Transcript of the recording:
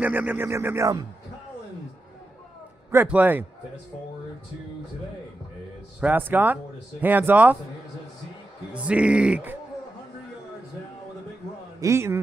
Yum, yum, yum, yum, yum, yum, yum. Great play. Fast forward to today. Prescott, hands off. Zeke. Eaton.